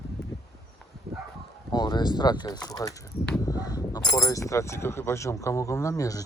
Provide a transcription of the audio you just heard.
O, rejestracja jest, słuchajcie. No po rejestracji to chyba ziomka mogą namierzyć.